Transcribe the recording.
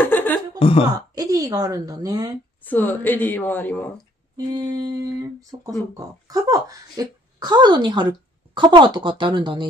そういうことか。エディがあるんだね。そう、エディもあります。そっかそっか。カバー、カードに貼るカバーとかってあるんだね。